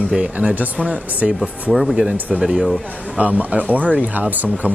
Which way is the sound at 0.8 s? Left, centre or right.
Right.